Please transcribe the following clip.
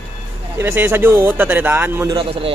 Ini pèssè 1 juta, tarètan, mon 200 rèal.